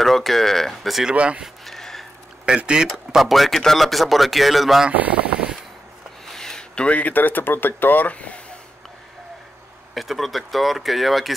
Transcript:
Espero que les sirva el tip para poder quitar la pieza por aquí. Ahí les va. Tuve que quitar este protector. Este protector que lleva aquí.